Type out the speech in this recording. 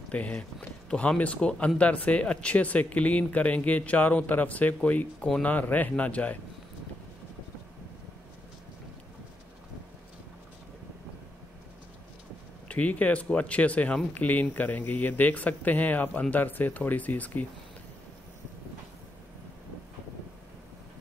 हैं। तो हम इसको अंदर से अच्छे से क्लीन करेंगे, चारों तरफ से कोई कोना रह ना जाए। ठीक है, इसको अच्छे से हम क्लीन करेंगे। ये देख सकते हैं आप अंदर से थोड़ी सी इसकी।